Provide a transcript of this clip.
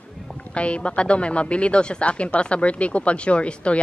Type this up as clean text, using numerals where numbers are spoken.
Kay baka daw may mabili daw siya sa akin para sa birthday ko pag sure istorya.